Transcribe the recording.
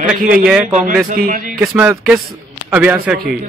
रखी गई है कांग्रेस की, किस अभियान से रखी गई है?